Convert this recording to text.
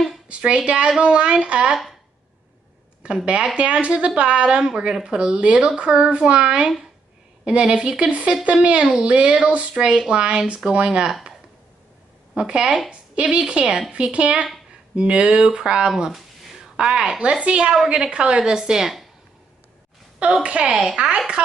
Straight diagonal line up. Come back down to the bottom. We're going to put a little curved line. And then if you can fit them in, little straight lines going up. Okay? If you can. If you can't, no problem. All right, let's see how we're going to color this in. Okay, I